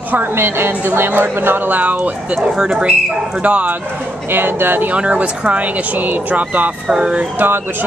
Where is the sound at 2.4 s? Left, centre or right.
Centre.